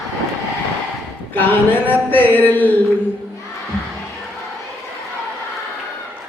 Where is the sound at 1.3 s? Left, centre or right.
Left.